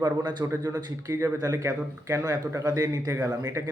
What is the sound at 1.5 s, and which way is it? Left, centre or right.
Speech, right.